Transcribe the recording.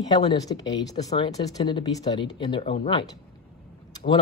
Hellenistic age, the sciences tended to be studied in their own right. One